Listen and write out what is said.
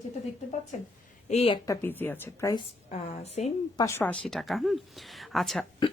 যেটা দেখতে পাচ্ছেন এই একটা পিসই আছে, প্রাইস সেম 580 টাকা। আচ্ছা।